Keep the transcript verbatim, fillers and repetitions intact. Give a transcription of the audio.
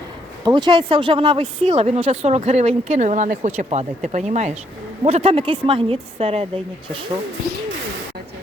Получається, вже вона висіла, він уже сорок гривень кинув, і вона не хоче падати, ти розумієш? Може, там якийсь магніт всередині чи що.